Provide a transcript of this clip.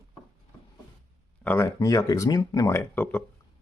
Але ніяких змін немає. Тобто